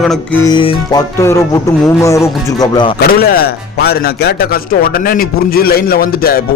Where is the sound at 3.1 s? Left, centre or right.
Left.